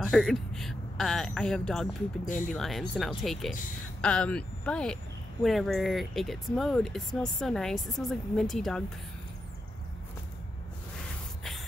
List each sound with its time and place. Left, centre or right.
0.0 s speech: centre
2.2 s speech: left
2.5 s speech: centre